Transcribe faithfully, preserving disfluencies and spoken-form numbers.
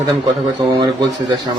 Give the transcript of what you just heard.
সাথে আমি কথা কই, তো ও আমার বলছে যে।